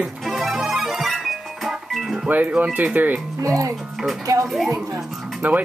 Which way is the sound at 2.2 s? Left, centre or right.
Right.